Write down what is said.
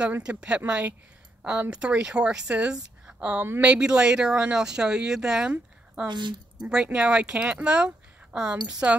Going to pet my three horses. Maybe later on I'll show you them. Right now I can't though. So.